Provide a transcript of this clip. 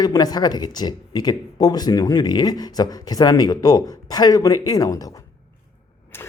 8분의 4가 되겠지. 이렇게 뽑을 수 있는 확률이. 그래서 계산하면 이것도 8분의 1이 나온다고.